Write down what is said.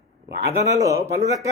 వాదనలో పలు రకాల.